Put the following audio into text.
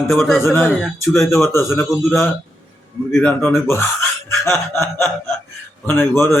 ভাঙতে পারতেছে না, ছুটাইতে পারতেছে না বন্ধুরা। মুরগির রানটা অনেক বড়, অনেক বড়।